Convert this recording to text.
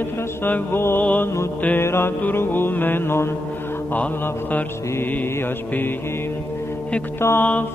Πέτρας αγώνου τερατουργουμένων, αλλά φθαρσίας πηγήν, εκ.